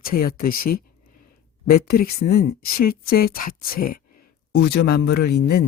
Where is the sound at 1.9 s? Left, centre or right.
Left.